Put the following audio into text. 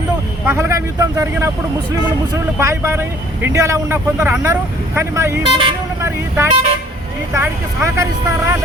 పహల్గాం యుద్ధం జరిగినప్పుడు ముస్లింలు బాయ్ బాయ్ ఇండియాలో ఉన్న కొందరు అన్నారు. కానీ మా ఈ ముస్లింలు మరి ఈ దాడికి సహకరిస్తారా?